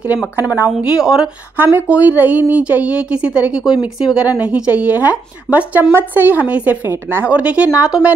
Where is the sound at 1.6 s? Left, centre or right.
Right.